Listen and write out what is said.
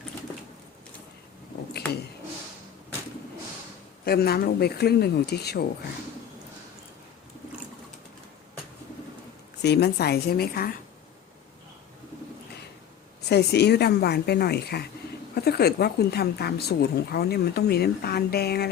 โอเค เติมน้ำลงไปครึ่งหนึ่งของจิ๊กโฉ่วค่ะ สีมันใสใช่ไหมคะ ใส่ซีอิ๊วดำหวานไปหน่อยค่ะ เพราะถ้าเกิดว่าคุณทำตามสูตรของเขาเนี่ยมันต้องมีน้ำตาลแดงอะไร